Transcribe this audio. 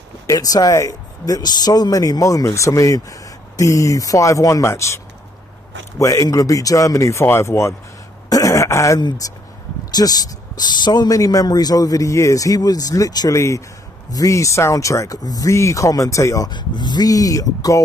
It's like, there's so many moments. I mean, the 5-1 match where England beat Germany 5-1, and just so many memories over the years. He was literally the soundtrack, the commentator, the goal.